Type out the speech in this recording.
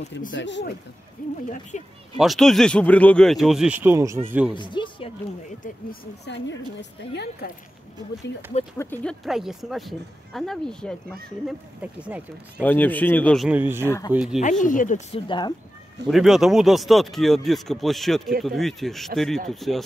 Зимой вообще. А что здесь вы предлагаете? Вот здесь что нужно сделать? Здесь, я думаю, это несанкционированная стоянка. И вот идет проезд машин. Она въезжает машины, такие, знаете, вот. Они вообще не должны въезжать, по идее. Они едут сюда. Ребята, вот остатки от детской площадки. Тут, видите, штыри тут все.